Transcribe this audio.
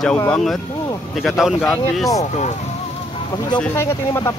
Jauh banget. 3 tahun nggak habis tuh. Masih jauh kesenget ini mata.